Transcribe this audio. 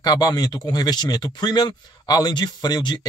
Acabamento com revestimento premium, além de freio de